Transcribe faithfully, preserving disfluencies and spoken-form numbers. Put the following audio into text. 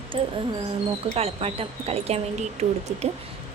മോൾക്ക് കളിപ്പാട്ടം കളിക്കാൻ വേണ്ടി ഇട്ട് കൊടുത്തിട്ട്.